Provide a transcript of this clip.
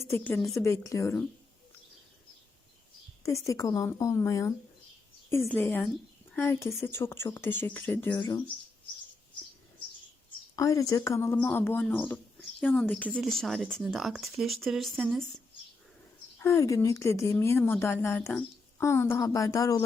Desteklerinizi bekliyorum. Destek olan olmayan, izleyen herkese çok çok teşekkür ediyorum. Ayrıca kanalıma abone olup yanındaki zil işaretini de aktifleştirirseniz her gün yüklediğim yeni modellerden anında haberdar olabilirsiniz.